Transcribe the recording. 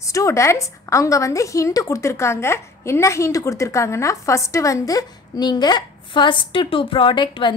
Students, அவங்க வந்து hint கொடுத்துருக்காங்க. என்ன ஹிண்ட் கொடுத்துருக்காங்கன்னா, ஃபஸ்ட்டு வந்து நீங்கள் first two product வந்து.